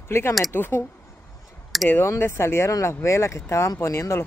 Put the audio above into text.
Explícame tú de dónde salieron las velas que estaban poniendo los